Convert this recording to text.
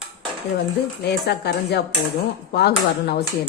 இது வந்து லேசாக கரைஞ்சா போதும், பாகு வரணும்னு அவசியம்.